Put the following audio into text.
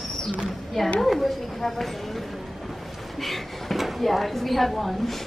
Yeah. I really wish we could have like a movie night. Yeah, because we had one.